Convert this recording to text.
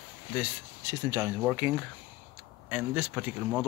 This system chime is working, and this particular model.